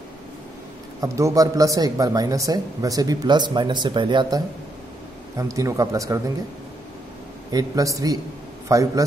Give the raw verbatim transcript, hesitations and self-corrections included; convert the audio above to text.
अब दो बार प्लस है, एक बार माइनस है, वैसे भी प्लस माइनस से पहले आता है, हम तीनों का प्लस कर देंगे। Eight plus three five plus.